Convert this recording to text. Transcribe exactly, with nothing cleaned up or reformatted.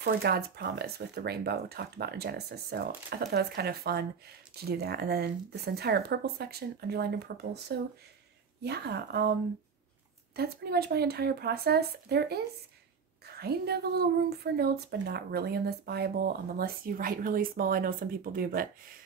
For God's promise with the rainbow talked about in Genesis. So I thought that was kind of fun to do that. And then this entire purple section underlined in purple. So yeah, um, that's pretty much my entire process. There is kind of a little room for notes, but not really in this Bible, um, unless you write really small. I know some people do, but